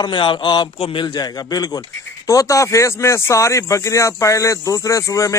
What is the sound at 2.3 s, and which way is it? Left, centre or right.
A man's voice, left.